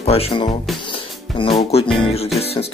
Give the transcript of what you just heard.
Новогодними и рождественскими.